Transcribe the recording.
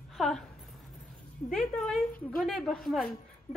ښه، دې ته وایي ګلې بخمل.